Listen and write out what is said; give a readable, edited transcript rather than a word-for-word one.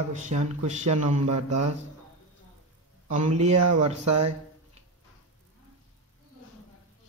Question number 10, अम्लीय वर्षा।